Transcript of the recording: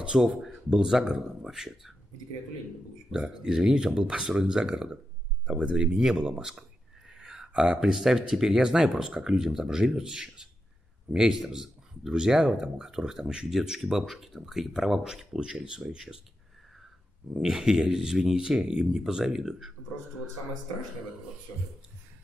Дворцов был за городом вообще-то. По декрету Ленина был еще. Да, извините, он был построен за городом. Там в это время не было Москвы. А представьте теперь, я знаю просто, как людям там живется сейчас. У меня есть там друзья, там, у которых там еще дедушки, бабушки, там, какие прабабушки получали свои участки. Я, извините, им не позавидуешь. Просто вот самое страшное в этом во всем.